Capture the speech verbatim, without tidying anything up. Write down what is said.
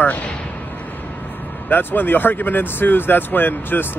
That's when the argument ensues. That's when just